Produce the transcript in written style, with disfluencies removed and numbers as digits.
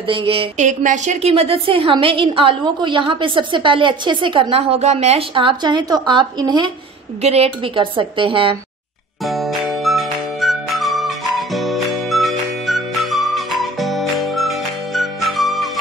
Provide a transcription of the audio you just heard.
देंगे। एक मैशर की मदद से हमें इन आलूओं को यहाँ पे सबसे पहले अच्छे से करना होगा मैश। आप चाहें तो आप इन्हें ग्रेट भी कर सकते हैं।